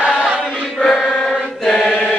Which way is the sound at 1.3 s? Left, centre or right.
Centre.